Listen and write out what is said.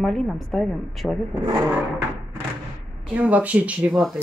Формалином ставим человеку в голову. Чем вообще чревато?